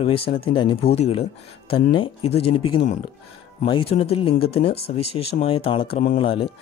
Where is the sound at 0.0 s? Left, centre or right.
Left.